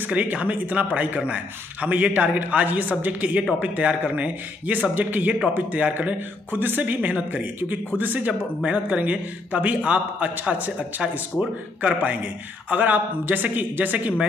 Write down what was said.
करिए कि हमें इतना पढ़ाई करना है, हमें ये टारगेट, आज ये सब्जेक्ट के ये टॉपिक तैयार करने हैं, ये सब्जेक्ट के ये टॉपिक तैयार करने हैं। खुद से भी मेहनत करिए, क्योंकि खुद से जब मेहनत करेंगे तभी आप अच्छा से अच्छा स्कोर कर पाएंगे। अगर आप जैसे कि।